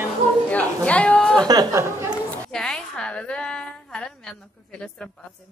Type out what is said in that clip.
Ja, jeg òg! Ok, her er det mer enn nok å fylle strømpa si.